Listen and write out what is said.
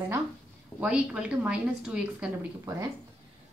Y equal to minus 2x கண்டுபிடிக்க போகிறேன்.